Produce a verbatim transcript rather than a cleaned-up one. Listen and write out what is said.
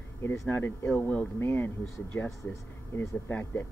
It is not an ill-willed man who suggests this. It is the fact that